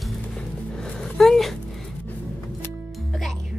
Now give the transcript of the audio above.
Okay.